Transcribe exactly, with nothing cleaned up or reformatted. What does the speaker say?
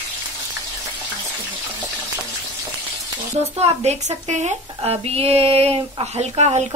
दोस्तों आप देख सकते हैं अभी ये हल्का हल्का।